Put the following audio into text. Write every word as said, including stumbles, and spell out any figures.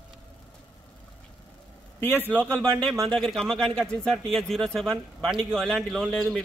TS local బండే మన దగ్గరికి అమ్మకానికి వచ్చింది sir. TS zero seven బండికి ఎలాంటి లోన్ లేదు. మీరు.